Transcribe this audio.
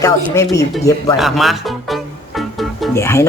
เก่าที่แม่บีเย็บไว้ อ่ะมา เดี๋ยวให้